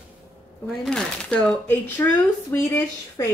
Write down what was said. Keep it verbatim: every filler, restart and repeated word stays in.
Why not? So, a true Swedish favorite.